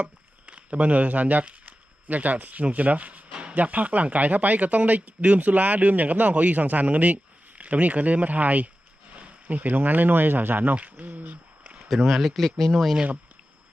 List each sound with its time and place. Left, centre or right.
0.0 s speech: right
10.8 s speech: right
11.6 s a sound: right
11.9 s speech: centre